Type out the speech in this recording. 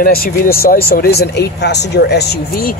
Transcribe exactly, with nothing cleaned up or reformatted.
An S U V this size, so it is an eight passenger S U V.